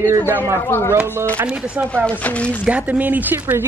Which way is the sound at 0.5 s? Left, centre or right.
Left.